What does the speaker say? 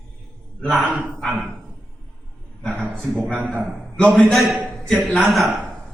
ล้านตัน นะครับ 16 ล้านตัน เราผลิตได้ 7 ล้านตัน